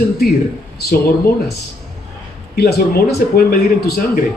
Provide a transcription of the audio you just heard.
Sentir son hormonas. Y las hormonas se pueden medir en tu sangre.